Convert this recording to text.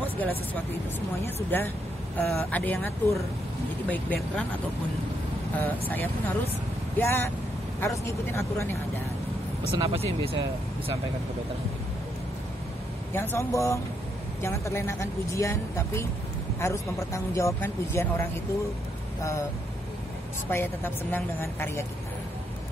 Segala sesuatu itu semuanya sudah ada yang ngatur. Jadi baik Bertrand ataupun saya pun harus ngikutin aturan yang ada. Pesan apa sih yang biasa disampaikan ke Bertrand? Jangan sombong, jangan terlenakan pujian, tapi harus mempertanggungjawabkan pujian orang itu supaya tetap senang dengan karya kita.